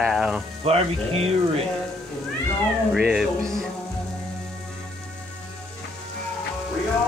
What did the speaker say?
Barbecue ribs. Ribs.